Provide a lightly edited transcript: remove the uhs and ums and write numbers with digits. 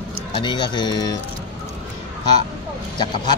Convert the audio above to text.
อันนี้ก็คือ พระ จักรพรรดิ